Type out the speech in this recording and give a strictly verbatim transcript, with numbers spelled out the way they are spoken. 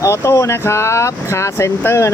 ออโต้นะครับคาร์เซ็นเตอร์